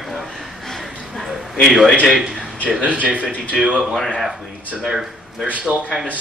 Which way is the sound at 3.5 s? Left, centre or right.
Centre.